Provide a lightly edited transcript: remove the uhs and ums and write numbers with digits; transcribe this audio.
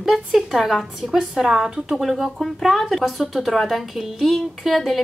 That's it, ragazzi, questo era tutto quello che ho comprato. Qua sotto trovate anche il link delle